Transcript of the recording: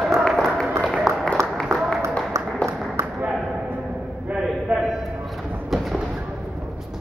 Ready, fence.